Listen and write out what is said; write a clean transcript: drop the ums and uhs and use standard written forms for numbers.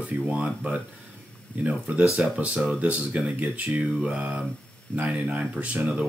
If you want, but you know, for this episode, this is going to get you 99% of the